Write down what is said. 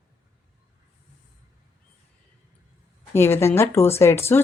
ఈ విధంగా 2 సైడ్స్.